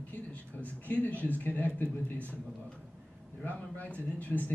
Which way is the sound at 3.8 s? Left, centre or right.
Left.